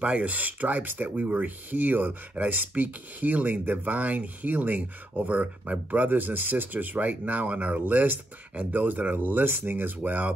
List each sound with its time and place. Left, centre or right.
0.0 s speech: right